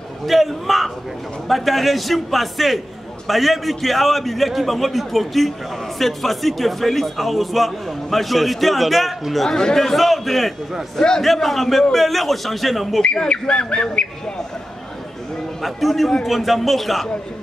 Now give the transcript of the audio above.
Tellement bato ya régime passé bayebi ke awa bileki bango bikoki, cette fois-ci ke Félix akozwa majorité en désordre, nde makambo ebele kochange na mboka. Batuni mokonzi ya mboka.